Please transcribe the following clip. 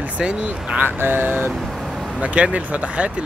لساني مكان الفتحات.